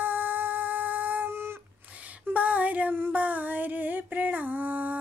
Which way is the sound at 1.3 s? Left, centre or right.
Right.